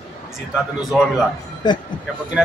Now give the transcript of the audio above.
Visitada nos homens lá. Daqui a pouquinho.